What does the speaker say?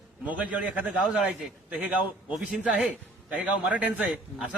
मोगल ज्यावेळी एखादं गाव जाळायचे तर हे गाव ओबीसींचं आहे का हे गाव मराठ्यांचं आहे असं.